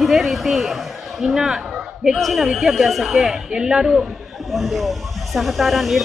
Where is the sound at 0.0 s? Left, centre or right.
Centre.